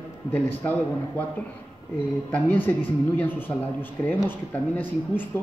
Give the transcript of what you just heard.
Del Estado de Guanajuato, también se disminuyan sus salarios. Creemos que también es injusto.